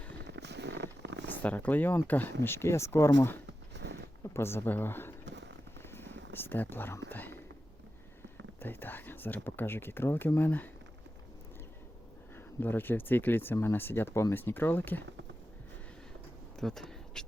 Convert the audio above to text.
Стара клейонка, мішки з корму. Позабивав степлером. Та й так. Зараз покажу, які кролики в мене. До речі, в цій клітці в мене сидять помісні кролики. Тут.